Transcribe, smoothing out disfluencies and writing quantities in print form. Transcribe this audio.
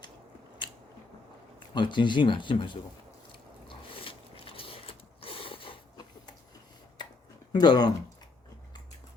아, 진심이 진짜 맛있어 이거. 근데.